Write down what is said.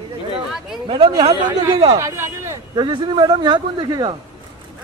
Madam यहाँ कौन देखेगा? तेजस्विनी मैडम यहाँ कौन देखेगा?